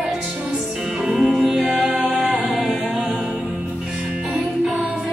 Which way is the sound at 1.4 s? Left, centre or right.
Centre.